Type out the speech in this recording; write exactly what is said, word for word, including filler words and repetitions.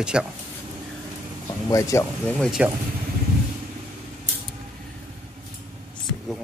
Triệu, khoảng mười triệu, dưới mười triệu. Sử dụng.